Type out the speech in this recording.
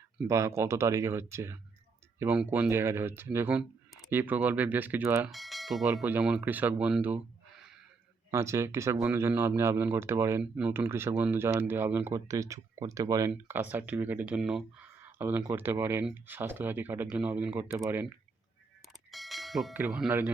বা কত তারিখে হচ্ছে এবং কোন জায়গাতে হচ্ছে। দেখুন, এই প্রকল্পে বেশ কিছু প্রকল্প যেমন কৃষক বন্ধু আছে, কৃষক বন্ধুর জন্য আপনি আবেদন করতে পারেন। নতুন কৃষক বন্ধু যারা আবেদন করতে ইচ্ছুক করতে পারেন। কাস্ট সার্টিফিকেটের জন্য আবেদন করতে পারেন, স্বাস্থ্যসাথী কার্ডের জন্য আবেদন করতে পারেন, লক্ষ্মীর ভাণ্ডারের জন্য।